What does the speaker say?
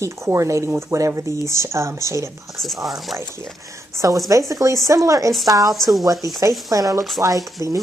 Keep coordinating with whatever these shaded boxes are right here. So it's basically similar in style to what the Faithplanner looks like, the new